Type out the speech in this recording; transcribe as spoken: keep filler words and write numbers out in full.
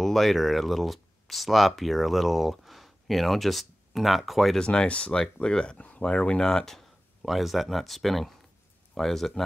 Lighter, a little sloppier, a little, you know, just not quite as nice. Like, look at that. Why are we not, why is that not spinning? Why is it not?